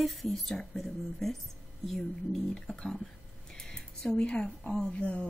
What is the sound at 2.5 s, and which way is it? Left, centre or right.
Speech, centre.